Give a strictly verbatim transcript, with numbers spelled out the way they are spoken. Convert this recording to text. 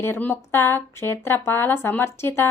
నిర్ముక్త క్షేత్రపాల సమర్చిత.